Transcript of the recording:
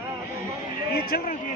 ఈ చిల్డ్రన్.